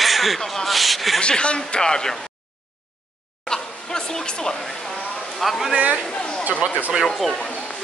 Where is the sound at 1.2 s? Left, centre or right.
Left.